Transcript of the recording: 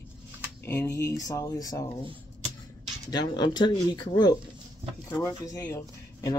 And he sold his soul. I'm telling you, he corrupt. He corrupt as hell. And